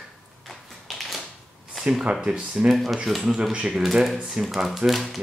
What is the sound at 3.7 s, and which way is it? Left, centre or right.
Speech, centre.